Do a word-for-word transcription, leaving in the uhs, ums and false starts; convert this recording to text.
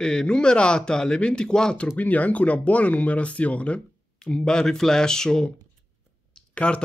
E numerata alle ventiquattro, quindi anche una buona numerazione, un bel riflesso, carta.